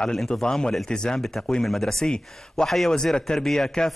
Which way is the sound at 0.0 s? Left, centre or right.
Centre.